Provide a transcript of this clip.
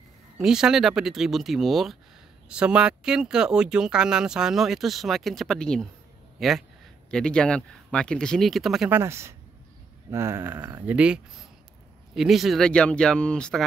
Misalnya dapat di Tribun Timur, semakin ke ujung kanan sana itu semakin cepat dingin, ya. Jadi jangan makin ke sini kita makin panas. Nah, jadi ini sudah jam-jam setengah.